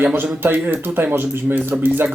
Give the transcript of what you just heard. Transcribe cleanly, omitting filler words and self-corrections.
Ja może tutaj może byśmy zrobili.